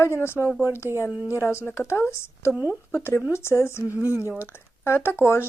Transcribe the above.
На сноуборді я ні разу не каталась, тому потрібно це змінювати. А також.